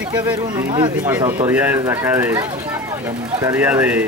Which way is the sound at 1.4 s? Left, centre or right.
Centre.